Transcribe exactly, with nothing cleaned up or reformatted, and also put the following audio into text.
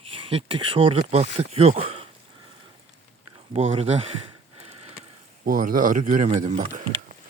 Gittik sorduk baktık yok. Bu arada bu arada arı göremedim bak.